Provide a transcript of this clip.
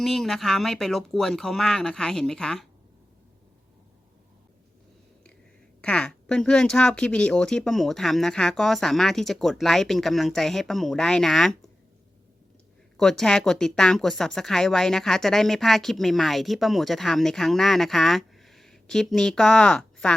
นิ่งๆนะคะ ไม่ไปรบกวนเขามากนะคะ เห็นไหมคะ ค่ะ เพื่อนๆชอบคลิปวิดีโอที่ป้าหมูทำนะคะ ก็สามารถที่จะกดไลค์เป็นกำลังใจให้ป้าหมูได้นะ กดแชร์กดติดตามกด Subscribe ไว้นะคะ จะได้ไม่พลาดคลิปใหม่ๆ ที่ป้าหมูจะทำในครั้งหน้านะคะ คลิปนี้ก็ฝาก